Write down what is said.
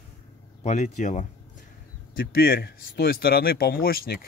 Полетело. Теперь с той стороны помощник.